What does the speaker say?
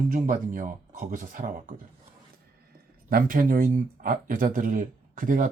존중받으며 거기서 살아왔거든. 남편 여인 여자들을 그대가.